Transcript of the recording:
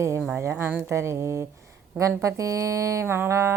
माझ्या अंतरी. गणपती महाराज.